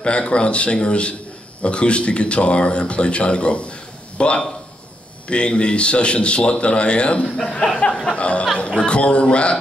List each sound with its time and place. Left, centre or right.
0.0 s speech: left
7.8 s music: left
8.2 s speech: left